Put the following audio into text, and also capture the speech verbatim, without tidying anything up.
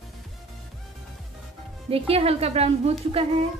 देखिए हल्का ब्राउन हो चुका है।